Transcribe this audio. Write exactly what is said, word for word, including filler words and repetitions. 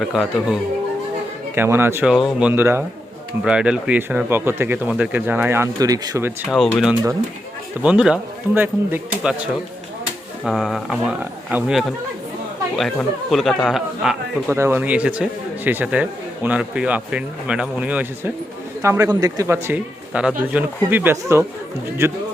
বারাকাতুহু। কেমন আছো বন্ধুরা? ব্রাইডাল ক্রিয়েশনের পক্ষ থেকে তোমাদেরকে জানাই আন্তরিক শুভেচ্ছা ও অভিনন্দন। তো বন্ধুরা, তোমরা এখন দেখতেই পাচ্ছ, আমার উনি এখন এখন কলকাতা আ- কলকাতায় উনি এসেছে, সেই সাথে ওনার প্রিয় আফরিন ম্যাডাম উনিও এসেছে। তো আমরা এখন দেখতে পাচ্ছি তারা দুজন খুবই ব্যস্ত।